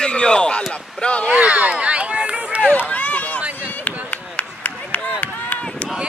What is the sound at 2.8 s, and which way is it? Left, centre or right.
Run, left.